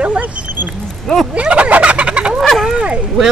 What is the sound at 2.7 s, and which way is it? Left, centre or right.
Speech, right.